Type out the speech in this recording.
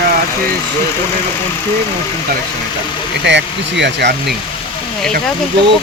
আছে শিফনের মধ্যে নতুন কালেকশন। এটা এটা এক পিসই আছে, আর নেই। এটা এটাও কিন্তু পুরো।